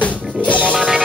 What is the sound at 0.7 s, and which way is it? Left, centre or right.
Music, centre.